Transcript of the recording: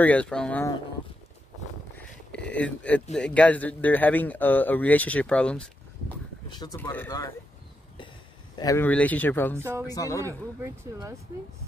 Guys problem. I don't know. Guys, they're having a relationship problems. Shit's about to die. Having relationship problems. So we're gonna Uber to Leslie's?